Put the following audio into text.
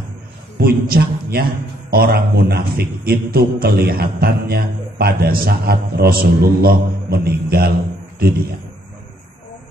Puncaknya orang munafik itu kelihatannya pada saat Rasulullah meninggal dunia.